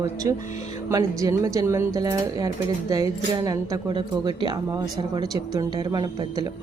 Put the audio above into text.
మన జన్మ జన్మంతలా ఏర్పడే దరిద్రాన్ని అంతా కూడా పోగొట్టి అమావాస్యను కూడా చెప్తుంటారు మన పెద్దలు.